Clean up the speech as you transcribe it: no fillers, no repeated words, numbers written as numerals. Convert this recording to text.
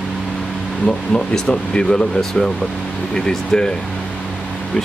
It's not developed as well, but it is there, which